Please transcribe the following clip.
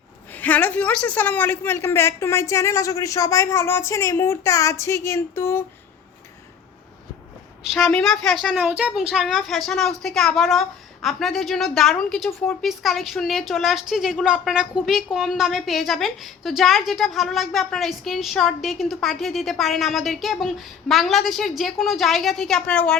Hello viewers, আসসালামু আলাইকুম, welcome back to my channel. আশা করি সবাই ভালো আছেন। এই মুহূর্তে আছি কিন্তু শামিমা ফ্যাশন হাউসে এবং শামিমা ফ্যাশন হাউস থেকে আবারও আপনাদের জন্য দারুণ কিছু four piece collection নিয়ে চলে আসছি, যেগুলো আপনারা খুবই কম দামে পেয়ে যাবেন। তো যার যেটা ভালো লাগবে আপনারা স্ক্রিনশট দিয়ে কিন্তু পাঠিয়ে দিতে পারেন আমাদেরকে এবং বাংলাদেশের যে কোনো জায়গা থেকে আপনারা অর্ডার।